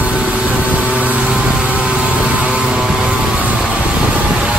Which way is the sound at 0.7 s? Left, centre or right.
Right.